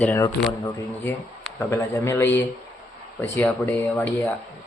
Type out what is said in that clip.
રોટલો અને રોટલીની છે. તો પહેલાં જમી લઈએ, પછી આપણે વાડીએ.